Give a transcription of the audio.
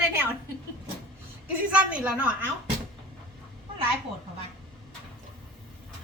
ได้แนว ก็สิซ้ำนี่ละเนาะเอ้า มันหลายโผดเข้าไป